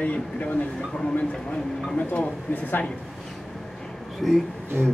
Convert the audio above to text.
Creo en el mejor momento, ¿no? En el momento necesario. Sí.